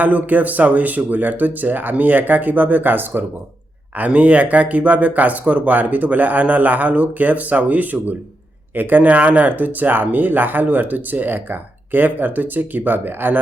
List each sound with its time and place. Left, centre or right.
0.0 s speech: right